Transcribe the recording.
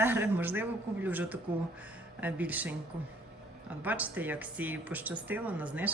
Можливо, куплю вже таку більшеньку. От бачите, як з цією пощастило на знижку.